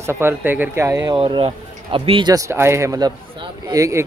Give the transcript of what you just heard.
सफ़र तय करके आए हैं और अभी जस्ट आए हैं, मतलब एक।